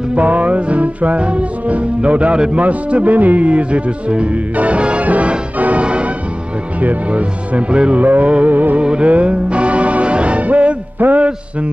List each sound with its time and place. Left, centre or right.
0.1 s music: right
3.4 s music: right
8.0 s music: right
8.8 s music: right
11.0 s music: right